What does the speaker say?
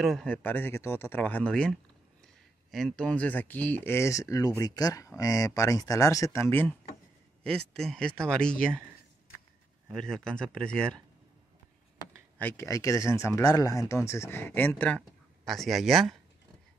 Me parece que todo está trabajando bien. Entonces aquí es lubricar para instalarse también esta varilla. A ver si alcanza a apreciar. Hay que desensamblarla. Entonces entra hacia allá.